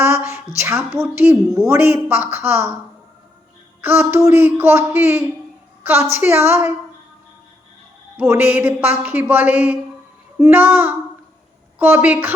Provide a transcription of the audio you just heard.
ঝাপটি মরে পাখা, কাতরে কহে কাছে আয়। বনের পাখি বলে না, কবে।